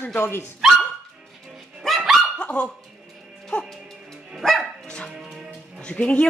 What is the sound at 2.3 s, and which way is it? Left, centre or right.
Dog, left.